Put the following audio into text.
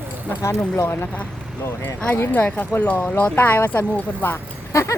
นะคะ หนุ่มหล่อนะคะ โล่แห้ง ยิ้มหน่อยค่ะ คนหล่อหล่อตายว่าสันหมูคนว่า